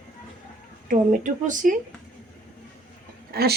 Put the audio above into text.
Tomato কুচি আর।